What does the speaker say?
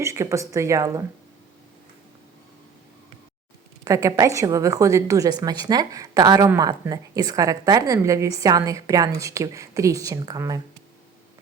Трішки постояло. Таке печиво виходить дуже смачне та ароматне із характерним для вівсяних пряничків тріщинками.